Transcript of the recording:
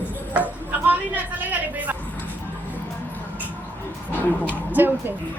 တခါလေးနဲ့ဆက်လက်ရလေးပေးပါ ကျုပ်တယ်။